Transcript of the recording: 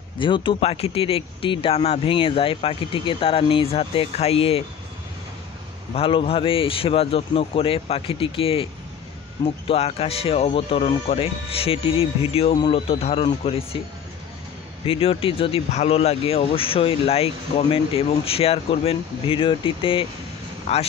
যেহেতু পাখিটির একটি ডানা ভেঙে যায়, পাখিটিকে তারা নিজ হাতে খাইয়ে ভালোভাবে সেবা যত্ন করে পাখিটিকে মুক্ত আকাশে অবতরণ করে, সেটিরই ভিডিও মূলত ধারণ করেছি। ভিডিওটি যদি ভালো লাগে অবশ্যই লাইক, কমেন্ট এবং শেয়ার করবেন। ভিডিওটিতে।